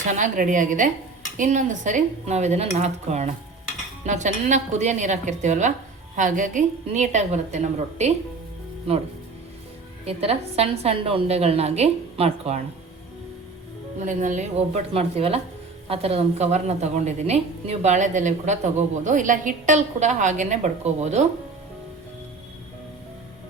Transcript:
ಚೆನ್ನಾಗಿ ರೆಡಿಯಾಗಿದೆ. ಇನ್ನೊಂದು ಸರಿ ನಾವು ಇದನ್ನು ನಾದ್ಕೊಳ್ಳೋಣ. ನಾವು ಚೆನ್ನಾಗಿ ಕುದಿಯೋ ನೀರು ಹಾಕಿರ್ತೀವಲ್ವ, ಹಾಗಾಗಿ ನೀಟಾಗಿ ಬರುತ್ತೆ ನಮ್ಮ ರೊಟ್ಟಿ. ನೋಡಿ, ಈ ಥರ ಸಣ್ಣ ಸಣ್ಣ ಉಂಡೆಗಳನ್ನಾಗಿ ಮಾಡ್ಕೊಳ್ಳೋಣ. ನೋಡಿ, ನಲ್ಲಿ ಒಬ್ಬಟ್ಟು ಮಾಡ್ತೀವಲ್ಲ, ಆ ಥರದ ಒಂದು ಕವರ್ನ ತೊಗೊಂಡಿದ್ದೀನಿ. ನೀವು ಬಾಳೆದೆಲೆ ಕೂಡ ತೊಗೋಬೋದು, ಇಲ್ಲ ಹಿಟ್ಟಲ್ಲಿ ಕೂಡ ಹಾಗೇ ಬಡ್ಕೋಬೋದು.